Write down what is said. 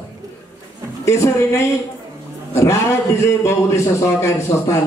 यसरी नै रारा विजय बहुउद्देश्य सहकारी संस्था।